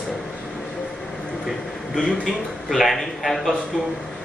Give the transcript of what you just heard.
Okay. Do you think planning help us to